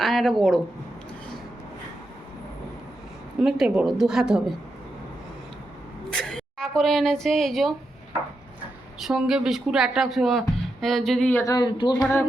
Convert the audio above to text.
আয়নাটা বড়, অনেকটাই বড়, দু হাত হবে। চা করে এনেছে, এই যে সঙ্গে বিস্কুট একটা, যদি একটা টোস্ট অর্ডার।